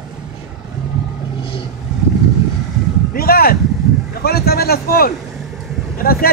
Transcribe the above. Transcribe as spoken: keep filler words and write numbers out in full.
לירן, אתה יכול לסמן לשמאל. תנסה.